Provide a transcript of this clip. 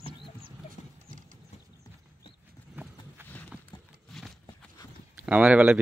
আমাৰ সেইফালে।